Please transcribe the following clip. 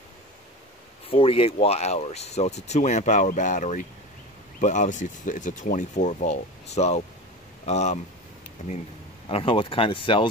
48 watt hours. So it's a 2 amp hour battery, but obviously it's a 24 volt. So, I mean, I don't know what kind of cells.